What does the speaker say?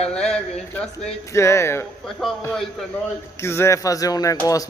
Leve, a gente aceita. É. Faz favor aí pra nós. Quiser fazer um negócio.